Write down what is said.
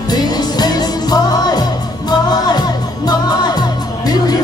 This is my, my, my beautiful.